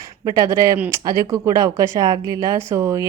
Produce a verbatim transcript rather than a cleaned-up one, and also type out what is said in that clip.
But ಆದರೆ ಅದಕ್ಕೂ ಕೂಡ ಅವಕಾಶ ಆಗಲಿಲ್ಲ. ಸೊ.